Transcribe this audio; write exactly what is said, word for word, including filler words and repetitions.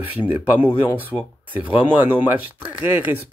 Le film n'est pas mauvais en soi. C'est vraiment un hommage très respectueux.